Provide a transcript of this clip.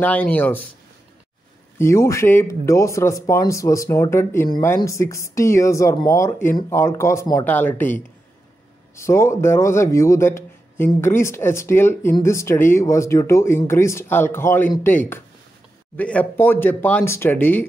9 years. U-shaped dose response was noted in men 60 years or more in all-cause mortality. So there was a view that increased HDL in this study was due to increased alcohol intake. The EPO-Japan study